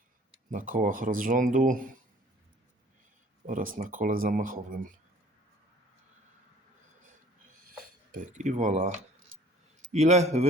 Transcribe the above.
Na kołach rozrządu oraz na kole zamachowym. Pyk i voilà. Ile?